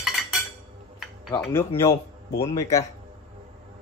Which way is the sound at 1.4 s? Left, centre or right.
Centre.